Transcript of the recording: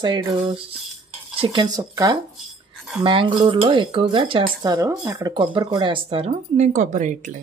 Side chicken సుక్క మ్యాంగ్లూర్లో ఎక్కువగా చేస్తారు. అక్కడ కొబ్బరి కూడా వేస్తారు. నేను కొబ్బరి వేయట్లేదు.